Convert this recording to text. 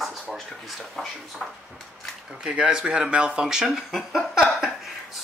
As far as cooking stuffed mushrooms. Okay guys, we had a malfunction.